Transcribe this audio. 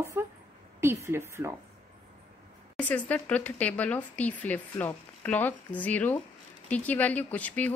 T flip flop. This is the truth table of T flip flop. Clock 0, T की value कुछ भी हो।